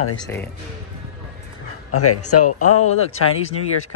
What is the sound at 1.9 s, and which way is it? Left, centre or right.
Speech, left.